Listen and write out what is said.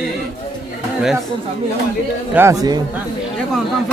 Pues, casi.